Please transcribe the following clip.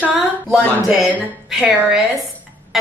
London, Paris,